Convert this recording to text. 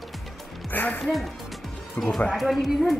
गुफा।